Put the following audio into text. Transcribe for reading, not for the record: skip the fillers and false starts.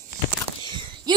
You